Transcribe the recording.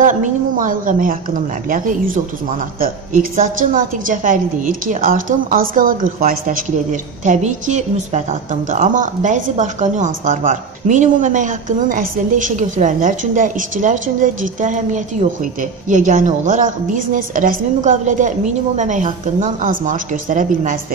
Minimum aylıq əmək haqqının məbləği 130 manatdır. İqtisadçı Natiq Cəfərli deyir ki, artım az qala 40% təşkil edir. Təbii ki, müsbət addımdır, amma bəzi başqa nüanslar var. Minimum əmək haqqının əslində işə götürənlər üçün də, işçilər üçün də ciddi əhəmiyyəti yox idi. Yeganə olaraq biznes rəsmi müqavilədə minimum əmək haqqından az maaş göstərə bilməzdi.